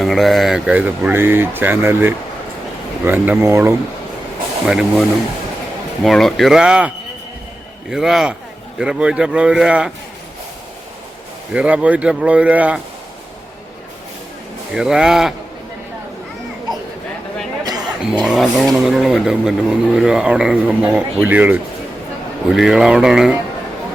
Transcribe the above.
ഞങ്ങളുടെ കൈതപ്പുള്ളി ചാനൽ. ഇപ്പം എന്റെ മോളും മരുമോനും മോളും. ഇറ ഇറ ഇറ പോയിട്ട് എപ്പോഴാ വരിക? ഇറ പോയിട്ട് എപ്പോഴാ വരിക? ഇറ മോളെ മാത്രം കൊണ്ടുവന്നിട്ടുള്ളൂ. മറ്റേ മൂന്ന് പേര് അവിടെ. പുലികളവിടെയാണ്.